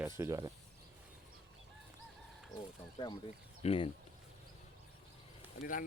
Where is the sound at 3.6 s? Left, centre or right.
Left.